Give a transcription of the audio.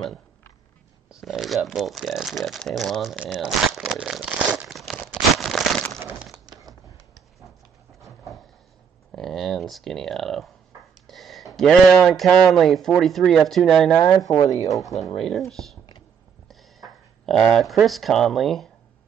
So now you got both guys. You got Taywan and Corey Davis. And Skinny Otto. Gareon Conley, 43 of 299 for the Oakland Raiders. Chris Conley,